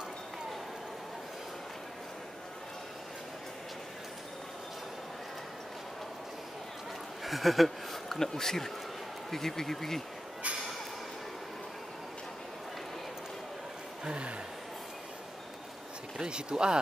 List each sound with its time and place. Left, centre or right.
7.2 s speech: centre
8.1 s speech: centre
14.0 s speech: right
16.2 s speech: right